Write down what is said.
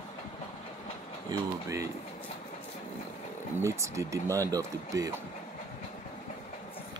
He will be meet the demand of the bail.